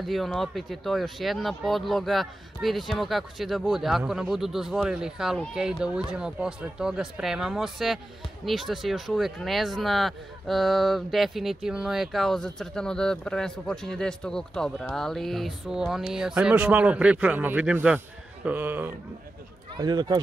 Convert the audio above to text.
Opet je to još jedna podloga, vidjet ćemo kako će da bude. Ako nam budu dozvolili halu Kej da uđemo posle toga, spremamo se, ništa se još uvek ne zna, definitivno je kao zacrtano da prvenstvo počinje 10. oktobra, ali su oni od sebe Ajmo još malo priprema, vidim da, ajde da kažem,